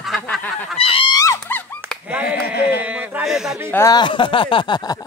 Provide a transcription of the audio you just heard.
Dale, Lupe, mostrale esta bicha.